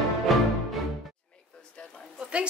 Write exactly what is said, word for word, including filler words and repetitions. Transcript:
Make those deadlines. Well, thanks.